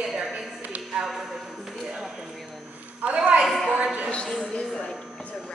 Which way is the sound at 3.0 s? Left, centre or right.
Right.